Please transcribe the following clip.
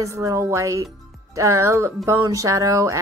This little white bone shadow.